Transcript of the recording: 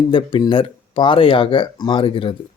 பின்னர் பாறையாக மாறுகிறது.